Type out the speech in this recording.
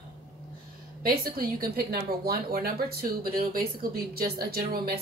Basically, you can pick number 1 or number 2, but it'll basically be just a general message.